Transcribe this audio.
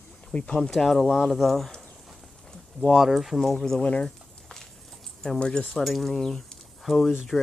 We pumped out a lot of the water from over the winter, and we're just letting the hose drip.